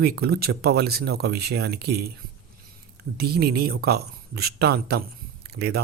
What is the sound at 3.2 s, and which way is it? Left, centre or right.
Speech, right.